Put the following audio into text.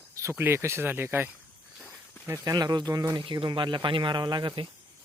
सुकले कसे झाले काय नाही. त्यांना रोज दोन दोन, एक एक दोन बादल्या पाणी मारावं लागत आहे.